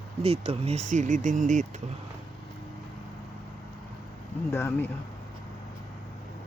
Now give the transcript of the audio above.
Dito, may sili din dito. Ang dami oh.